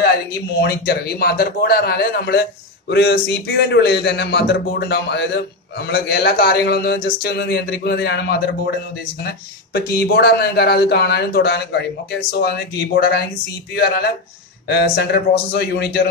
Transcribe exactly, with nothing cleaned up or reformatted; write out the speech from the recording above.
അല്ലെങ്കിൽ മോണിറ്റർ. ഈ mother board പറഞ്ഞാൽ നമ്മൾ ഒരു സി പി യുവിന്റെ ഉള്ളിൽ തന്നെ മദർ ബോർഡ് ഉണ്ടാവും. അതായത് നമ്മൾ എല്ലാ കാര്യങ്ങളും ഒന്ന് ജസ്റ്റ് ഒന്ന് നിയന്ത്രിക്കുന്നതിനാണ് മദർ ബോർഡ് എന്ന് ഉദ്ദേശിക്കുന്നത്. ഇപ്പൊ കീബോർഡ് പറഞ്ഞാൽ നിങ്ങൾക്ക് അത് കാണാനും തൊടാനും കഴിയും. ഓക്കെ, സോ അതിന് കീബോർഡ് അല്ലെങ്കിൽ C P U പറഞ്ഞാൽ central processor unit.